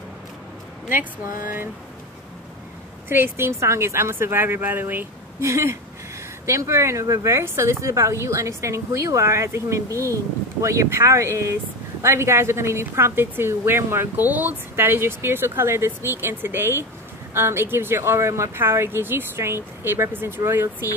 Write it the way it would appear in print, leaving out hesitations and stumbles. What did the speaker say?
Next one. Today's theme song is I'm a Survivor, by the way. The Emperor in reverse. So this is about you understanding who you are as a human being, what your power is. A lot of you guys are going to be prompted to wear more gold. That is your spiritual color this week and today. It gives your aura more power. It gives you strength. It represents royalty.